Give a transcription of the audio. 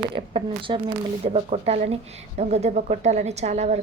ఎప్పటి నుంచో మిమ్మల్ని దెబ్బ కొట్టాలని, దొంగ దెబ్బ కొట్టాలని చాలా వరకు.